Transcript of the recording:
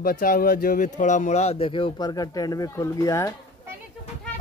बचा हुआ जो भी थोड़ा मोड़ा, देखिए ऊपर का टेंट भी खुल गया है।